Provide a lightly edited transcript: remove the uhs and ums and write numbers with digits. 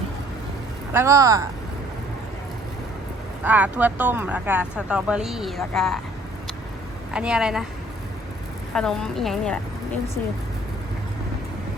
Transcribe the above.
แล้วก็ ถั่วต้มแล้วก็สตรอเบอรี่แล้วก็ อันนี้อะไรนะ ขนมอีหยังนี่แหละลืมชื่อ